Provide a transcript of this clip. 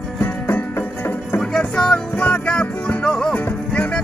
Porque sou um vagabundo.